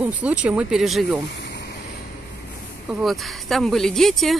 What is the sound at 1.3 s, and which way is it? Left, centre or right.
Vehicle, left.